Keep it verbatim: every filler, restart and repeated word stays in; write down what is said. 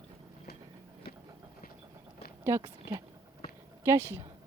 Gel kızım gel. Gel Şila.